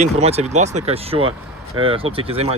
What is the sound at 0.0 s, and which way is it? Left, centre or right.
Speech, centre.